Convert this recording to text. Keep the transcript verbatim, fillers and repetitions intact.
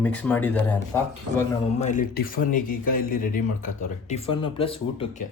Mix ಮಾಡಿದ್ದಾರೆ ಅಂತ. ಇವಾಗ ನಮ್ಮಮ್ಮ ಇಲ್ಲಿ ಟಿಫನ್ನಿಗೆ ಈಗ ಇಲ್ಲಿ ರೆಡಿ ಮಾಡ್ಕೊತವ್ರೆ, ಟಿಫನ್ ಪ್ಲಸ್ ಊಟಕ್ಕೆ.